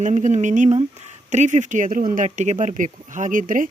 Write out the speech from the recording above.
ನಮಗೊಂದು ಮಿನಿಮಮ್ 350 ಆದರೂ ಒಂದು ಅಟ್ಟಿಗೆ ಬರಬೇಕು. ಹಾಗಿದ್ದರೆ.